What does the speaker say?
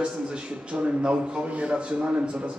Zaświadczonym naukowym i racjonalnym coraz.